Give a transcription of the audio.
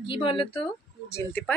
কি বলতো, চিনতে?